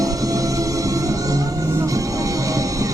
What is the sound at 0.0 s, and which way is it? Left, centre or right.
Music, right.